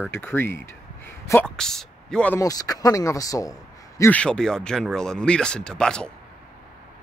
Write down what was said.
Decreed, "Fox, you are the most cunning of us all. You shall be our general and lead us into battle."